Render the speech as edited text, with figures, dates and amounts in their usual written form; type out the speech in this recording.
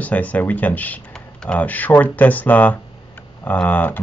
I say we can short Tesla.